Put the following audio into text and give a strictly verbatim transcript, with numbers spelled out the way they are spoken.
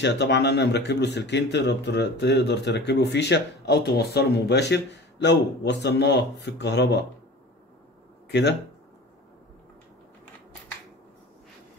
طبعا أنا مركب له سلكين، تقدر تقدر تركب له فيشه أو توصله مباشر. لو وصلناه في الكهرباء كده.